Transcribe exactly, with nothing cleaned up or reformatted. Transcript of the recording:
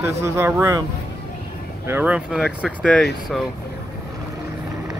This is our room. We have a room for the next six days, so.